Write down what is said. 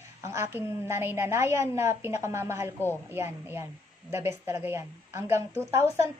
Ang aking nanay-nanayan na pinakamamahal ko. Ayan, ayan. The best talaga yan. Hanggang 2000.